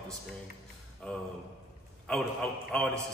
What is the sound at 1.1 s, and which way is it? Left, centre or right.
Speech, centre.